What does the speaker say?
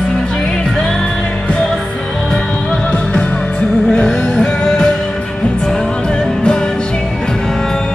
自己在哆嗦。责任和他们关心的。